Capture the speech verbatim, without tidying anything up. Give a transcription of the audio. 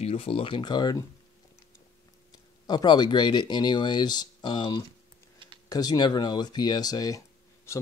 Beautiful looking card. I'll probably grade it anyways, um, 'cause you never know with P S A.